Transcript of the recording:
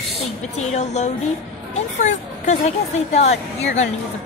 Big potato loaded and fruit, because I guess they thought you're going to need some.